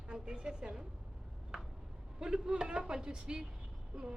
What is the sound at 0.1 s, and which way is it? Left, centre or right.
Speech, right.